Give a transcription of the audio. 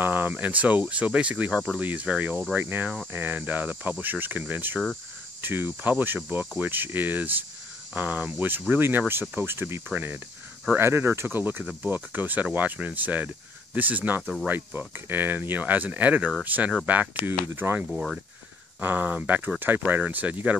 And so basically Harper Lee is very old right now, and the publishers convinced her to publish a book which was really never supposed to be printed. Her editor took a look at the book, Go Set a Watchman, and said, this is not the right book. And, you know, as an editor, sent her back to the drawing board, back to her typewriter, and said, you got to